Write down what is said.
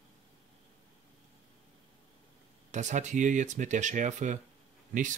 Das hat hier jetzt mit der Schärfe nicht